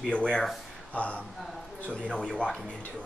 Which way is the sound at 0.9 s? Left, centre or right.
Left.